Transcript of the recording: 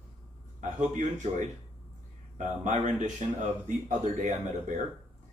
I hope you enjoyed my rendition of The Other Day I Met a Bear.